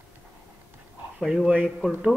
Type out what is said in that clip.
5y equal to.